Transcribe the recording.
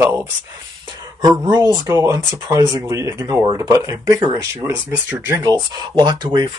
Her rules go unsurprisingly ignored, but a bigger issue is Mr. Jingles, locked away for